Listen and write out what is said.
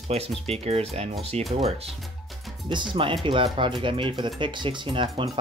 Play some speakers, and we'll see if it works. This is my MPLAB project I made for the PIC16F158